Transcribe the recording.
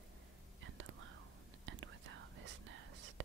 and alone and without his nest.